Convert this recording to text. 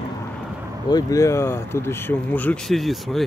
Ой, бля, тут еще мужик сидит, смотри.